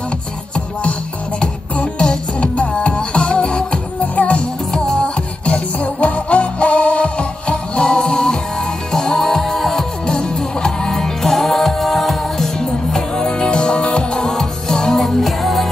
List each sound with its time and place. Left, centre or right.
2.4 s music: left
4.0 s music: left
4.7 s music: centre
5.0 s music: left; by 9.8 s centre
10.0 s music: centre
10.9 s music: centre
12.5 s music: centre